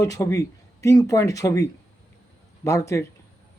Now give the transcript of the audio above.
ছবি, pink point ছবি ভারতের।